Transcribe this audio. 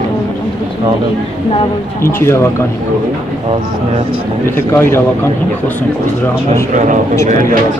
Ընտրությունների հնարավորության Ինչ իրավական հիմքով։ Եթե կա իրավական հիմք, խոսենք, դրա համար չկա իրավական։